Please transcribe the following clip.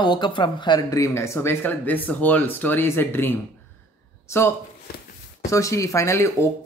Woke up from her dream, guys. So basically this whole story is a dream. So she finally woke.